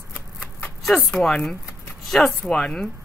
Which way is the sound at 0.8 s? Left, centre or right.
Centre.